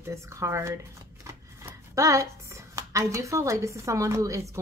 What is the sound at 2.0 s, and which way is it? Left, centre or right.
A woman's voice, right.